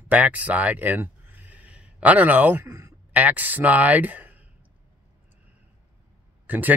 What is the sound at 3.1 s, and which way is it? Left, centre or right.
Speech, right.